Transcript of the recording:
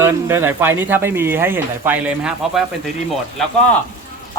เดินสายไฟนี่แทบไม่มีให้เห็นสายไฟเลยไหมฮะเพราะว่าเป็น 3D หมด แล้วก็